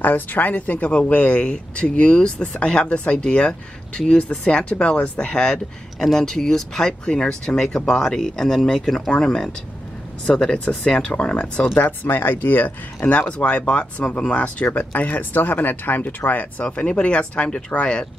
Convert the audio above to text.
I was trying to think of a way to use this. I have this idea to use the Santabelle as the head and then to use pipe cleaners to make a body and then make an ornament so that it's a Santa ornament. So that's my idea, and that was why I bought some of them last year, but I still haven't had time to try it. So if anybody has time to try it,